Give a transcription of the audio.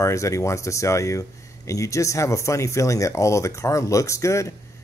Is that he wants to sell you. And you just have a funny feeling that although the car looks good,